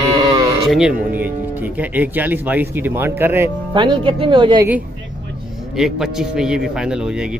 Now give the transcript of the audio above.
Genuine Moni है जी, ठीक है। 1.40 22 की डिमांड कर रहे हैं। फाइनल कितने में हो जाएगी? 1.25 में ये भी फाइनल हो जाएगी।